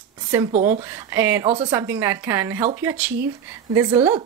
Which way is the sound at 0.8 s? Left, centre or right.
Centre.